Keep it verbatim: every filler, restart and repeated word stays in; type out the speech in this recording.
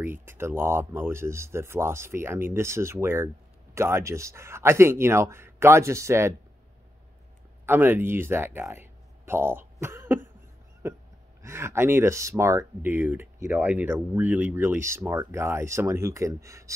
Greek, the law of Moses, the philosophy. I mean, this is where God just, I think, you know, God just said, I'm gonna use that guy, Paul. I need a smart dude. You know, I need a really, really smart guy, someone who can